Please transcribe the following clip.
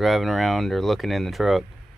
Driving around or looking in the truck.